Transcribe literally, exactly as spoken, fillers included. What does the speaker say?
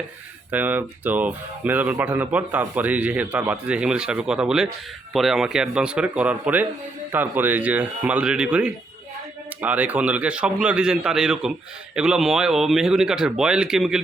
তাই তো মেজারমেন্ট পাঠানোর পর তারপরে এই যে তার বাতিজা হিমেল সাহেবের কথা বলে পরে আমাকে অ্যাডভান্স করে, করার পরে তারপরে এই যে মাল রেডি করি। আর এখন হলো সবগুলো ডিজাইন তার এরকম, এগুলো ময় ও মেহগনি কাঠের বয়েল কেমিক্যাল।